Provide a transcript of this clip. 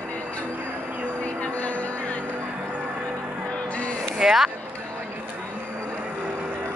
Yeah.